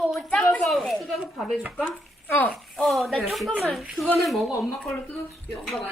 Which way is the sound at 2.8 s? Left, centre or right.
Centre.